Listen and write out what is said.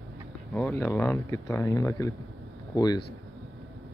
Olha lá onde que tá indo aquele coisa.